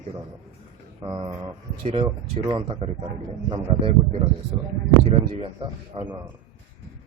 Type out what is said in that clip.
ಇರೋನು ಚಿರು ಚಿರು ಅಂತ ಕರೀತಾರೆ ಇಲ್ಲಿ. ನಮ್ಗೆ ಅದೇ ಗೊತ್ತಿರೋದು ಹೆಸರು, ಚಿರಂಜೀವಿ ಅಂತ ಅವನು.